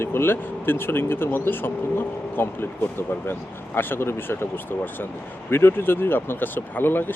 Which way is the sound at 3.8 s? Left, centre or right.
Left.